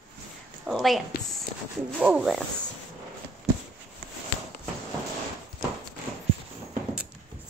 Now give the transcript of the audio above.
Let's do this.